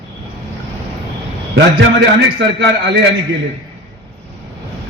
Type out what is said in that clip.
राज्यामध्ये अनेक सरकार आले आणि गेले.